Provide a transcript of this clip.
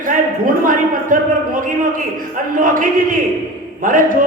સાહેબ, ગુણ મારી પથ્થર પર મોગી નોખી અને નોખી દીધી. મારે જો.